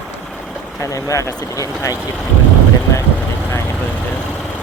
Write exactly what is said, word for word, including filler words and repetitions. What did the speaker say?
ถ้าในเมื่อก็สิได้เห็นถ่ายคลิปให้เบิ่งบ่ได้เมื่อก็บ่ได้ถ่ายให้เบิ่งเด้อ